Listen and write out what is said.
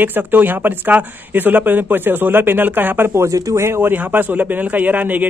देख सकते हो यहाँ पर इसका इस सोलर पैनल का यहाँ पर पॉजिटिव है और यहाँ पर सोलर पैनल का ये रहा नेगेटिव।